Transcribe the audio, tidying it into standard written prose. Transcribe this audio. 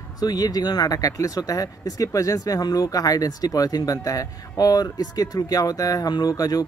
सो ये जिगलर नाटा कैटलिस्ट होता है, इसके प्रेजेंस में हम लोगों का high density polythene बनता है और इसके थ्रू क्या होता है, हम लोगों का जो